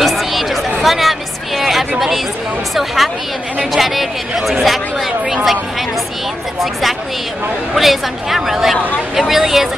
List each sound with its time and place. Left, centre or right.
0.0 s chatter: centre
1.6 s a sound: centre
2.7 s speech: centre
6.6 s speech: centre